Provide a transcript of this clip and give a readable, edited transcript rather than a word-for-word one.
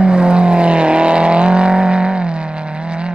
(no speech)